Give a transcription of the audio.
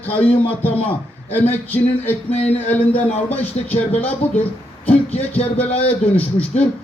Kayyum atama, emekçinin ekmeğini elinden alma, işte Kerbela budur. Türkiye Kerbela'ya dönüşmüştür.